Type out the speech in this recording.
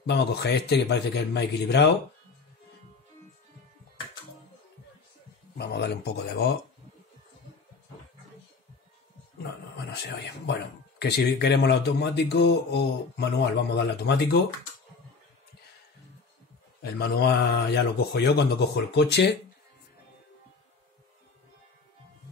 Vamos a coger este que parece que es más equilibrado. Vamos a darle un poco de voz. No, no se oye. Bueno, que si queremos el automático o manual, vamos a darle automático. El manual ya lo cojo yo cuando cojo el coche.